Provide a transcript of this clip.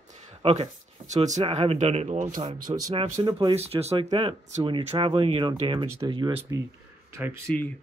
Okay, so it's not, I haven't done it in a long time. So it snaps into place just like that. So when you're traveling, you don't damage the USB Type-C.